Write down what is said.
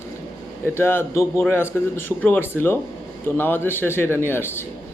এটা দুপুরে, আজকে যেহেতু শুক্রবার ছিল, তো নামাজের শেষে এটা নিয়ে আসছি।